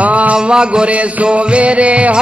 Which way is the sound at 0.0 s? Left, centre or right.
Right.